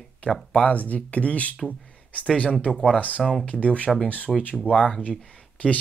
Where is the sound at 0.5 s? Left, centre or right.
Left.